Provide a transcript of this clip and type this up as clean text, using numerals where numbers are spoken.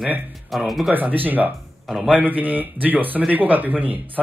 ね、向井さん自身が、前向きに事業を進めていこうかというふうにさ